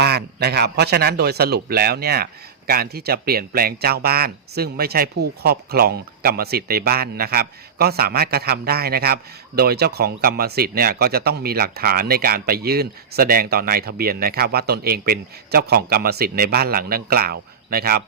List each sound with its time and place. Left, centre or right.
0.0 s speech: right